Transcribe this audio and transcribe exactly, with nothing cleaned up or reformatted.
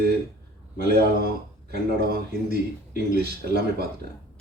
Malayalam, Kannada, Hindi, English எல்லாமே பார்த்துட்டேன்.